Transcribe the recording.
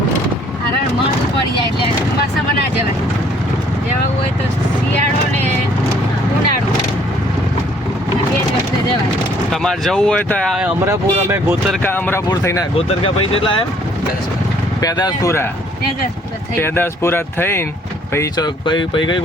આ રણ મહત્વ પડી જાય એટલે ચોમાસામાં ના જવાય. જવું હોય તો શિયાળો ને ઉનાળો, આ બે જ વખતે જવાય. તમારે જવું હોય તો આ અમરાપુર, અમે ગોતરકા અમરાપુર થઈને, ગોતરકા પછી કેટલા એમ પેદાસપુરા. પેદાસપુરા થઈ. પેદાસપુરા થઈને પછી કઈ.